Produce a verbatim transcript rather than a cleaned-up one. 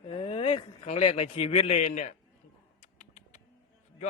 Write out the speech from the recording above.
เอ้ยครั้งแรกในชีวิตเลยเนี่ย